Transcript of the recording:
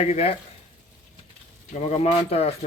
ಆಗಿದೆ, ಘಮ ಘಮ ಅಂತ.